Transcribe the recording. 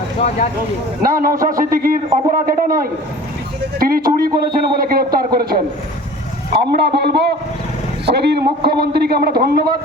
না, নওশাদ সিদ্দিকীর অপরাধ এটা নয়, তিনি চুরি করেছেন বলে গ্রেপ্তার করেছেন। আমরা বলবো সেদিন মুখ্যমন্ত্রীকে আমরা ধন্যবাদ।